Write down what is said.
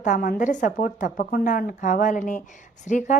తామందరి support తప్పకుండా కావాలని శ్రీకాంత్.